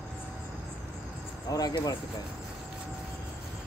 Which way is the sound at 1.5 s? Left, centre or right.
Left.